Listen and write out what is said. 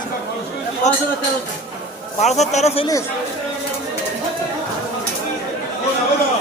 1200 1300 ইলিশ।